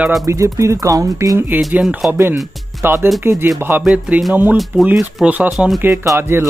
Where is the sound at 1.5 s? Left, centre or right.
Right.